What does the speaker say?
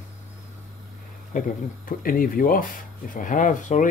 Hope I haven't put any of you off. If I have, sorry.